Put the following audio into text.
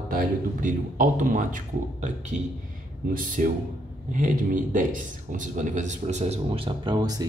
Atalho do brilho automático aqui no seu Redmi 10. Como vocês podem fazer esse processo, eu vou mostrar para vocês.